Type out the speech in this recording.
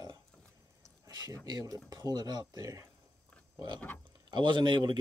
I should be able to pull it out there. Well, I wasn't able to get.